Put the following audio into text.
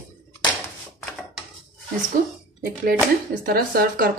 इसको एक प्लेट में इस तरह सर्व कर।